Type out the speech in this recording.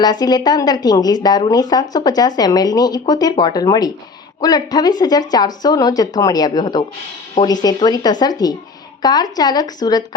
તલાશી લેતા અંદરથી ઇંગ્લિશ દારૂની 750 એમએલની 71 બોટલ મળી કુલ 28,400નો જથ્થો મળી આવ્યો હતો. પોલીસે ત્વરિત અસરથી કાર ચાલક સુરત.